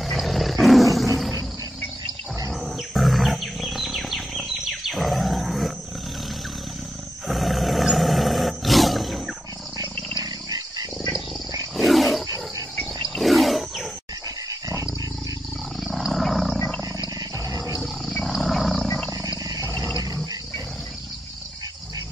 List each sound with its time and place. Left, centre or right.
0.0 s roar: centre
2.6 s wild animals: centre
7.2 s roar: centre
9.8 s a sound: right
11.7 s wild animals: centre
15.9 s roaring cats: centre
18.2 s roaring cats: centre